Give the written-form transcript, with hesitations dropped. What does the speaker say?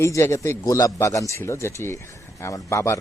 এই জায়গাতে গোলাপ বাগান ছিল, যেটি আমার বাবার।